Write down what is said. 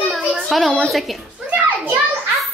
Hold on one second.